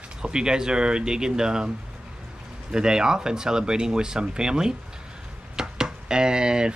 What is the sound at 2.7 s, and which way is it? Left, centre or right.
Speech, centre.